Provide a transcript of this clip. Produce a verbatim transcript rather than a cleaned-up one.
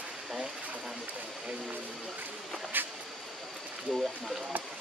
តែតាមទៅហើយយូរមក។